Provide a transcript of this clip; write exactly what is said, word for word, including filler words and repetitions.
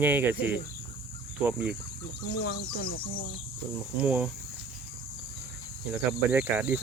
ใหญ่ก็สิ ท่วมอีก หมกม่วงต้นหมกม่วง ต้นมะม่วง นี่แหละครับบรรยากาศอี